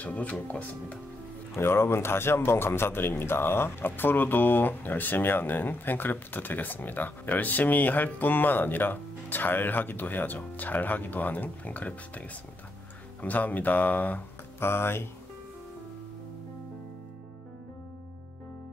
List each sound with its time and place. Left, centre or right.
0.0 s speech: left
1.5 s speech: left
14.6 s speech: left